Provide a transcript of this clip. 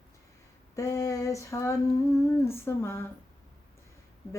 แต่ฉันสมัคร